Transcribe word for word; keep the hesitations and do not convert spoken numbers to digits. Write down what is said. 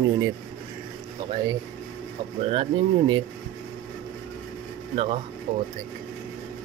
Unit. Okay. Off muna natin yung unit. Naka, potek.